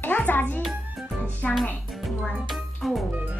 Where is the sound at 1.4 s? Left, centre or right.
Left.